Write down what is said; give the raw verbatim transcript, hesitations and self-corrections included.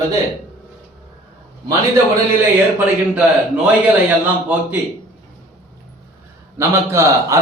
மனித உடலிலே ஏற்படுகின்ற நோய்களை எல்லாம் போக்கி நமக்கு.